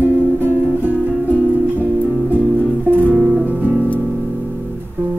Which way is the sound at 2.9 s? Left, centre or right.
Right.